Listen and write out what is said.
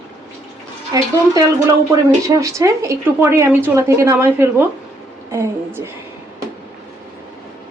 একদম তেলগুলো উপরে ভেসে আসছে। একটু পরে আমি চুলা থেকে নামাই ফেলবো। এই যে।